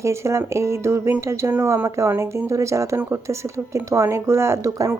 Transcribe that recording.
গিয়েছিলাম। এই দূরবীনটার জন্য আমাকে অনেক দিন ধরে জ্বালাতন করতেছিল, কিন্তু অনেকগুলা দোকান।